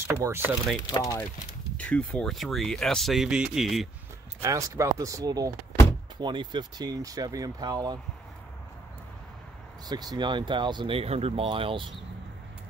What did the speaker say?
Store 785-243-SAVE. Ask about this little 2015 Chevy Impala. 69,800 miles.